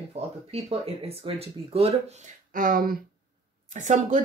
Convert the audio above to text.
For other people, it is going to be good. Some good.